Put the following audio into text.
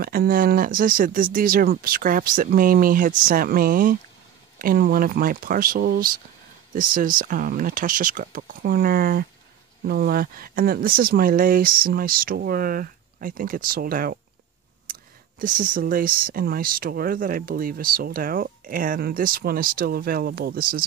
And then, as I said, these are scraps that Maimie had sent me in one of my parcels. This is Natasha Scrapbook Corner, Nola. And then this is my lace in my store. I think it's sold out. This is the lace in my store that I believe is sold out. And this one is still available. This is